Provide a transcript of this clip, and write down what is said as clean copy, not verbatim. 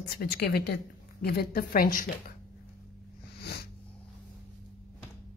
Which give it the French look.